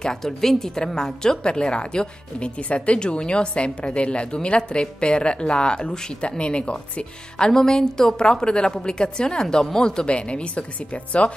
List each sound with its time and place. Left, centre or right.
0.0 s a woman's voice: centre; by 11.3 s left